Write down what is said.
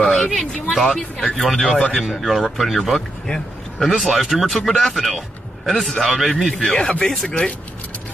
Adrian, do you want a piece of You want to do a fucking? You want to put in your book? Yeah. And this live streamer took modafinil, and this is how it made me feel. Yeah, basically.